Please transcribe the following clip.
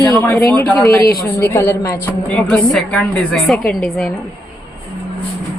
రెండింటికి వేరియేషన్ ఉంది colour matching. Second design. Second design.